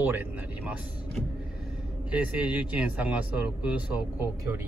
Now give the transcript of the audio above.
ーレになります。平成11年3月登録、走行距離。